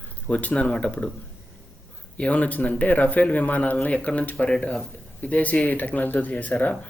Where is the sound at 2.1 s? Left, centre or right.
Left.